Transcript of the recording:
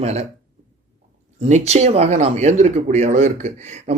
மேலே நிச்சயமாக நாம் எழுந்திருக்கக்கூடிய அளவிற்கு.